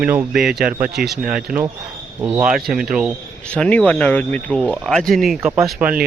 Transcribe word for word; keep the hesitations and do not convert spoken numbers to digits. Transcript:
મહિનો બે હજાર પચીસને આજનો વાર છે મિત્રો, શનિવારના રોજ. મિત્રો, આજની કપાસ પાલની.